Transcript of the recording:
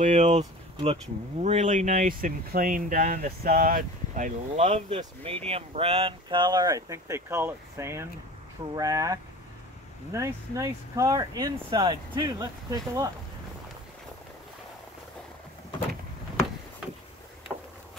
Wheels, looks really nice and clean down the side. I love this medium brown color. I think they call it Sandtrack. Nice, nice car inside too. Let's take a look.